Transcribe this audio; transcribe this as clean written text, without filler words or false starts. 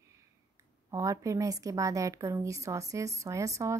और फिर मैं इसके बाद ऐड करूँगी sauces, soya sauce.